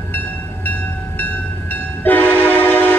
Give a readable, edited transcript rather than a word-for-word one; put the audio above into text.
(no speech)